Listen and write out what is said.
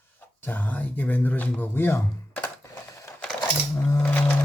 자, 이게 만들어진 거고요.